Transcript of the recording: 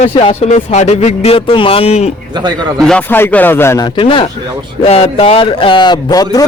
আসলে সার্টিফিকেট দিয়ে তো মান যাচাই করা যায় না, ঠিক না? তার ভদ্র।